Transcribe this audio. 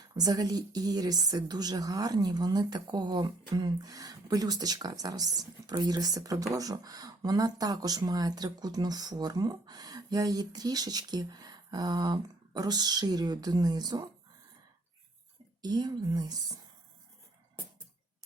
Взагалі іриси дуже гарні, вони такого пелюсточка, зараз про іриси продовжу, вона також має трикутну форму. Я її трішечки розширюю донизу і вниз.